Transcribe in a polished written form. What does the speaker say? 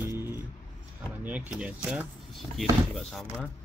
Kanannya gini aja, sisi kiri juga sama.